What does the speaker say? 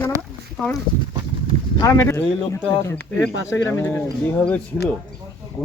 এই লোকটা সত্যি মানে যেভাবে ছিল।